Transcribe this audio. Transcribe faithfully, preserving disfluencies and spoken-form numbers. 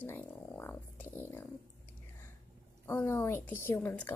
And I love to eat them. Oh no, wait, the humans go.